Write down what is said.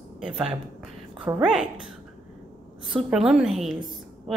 If I'm correct, Super Lemon Haze.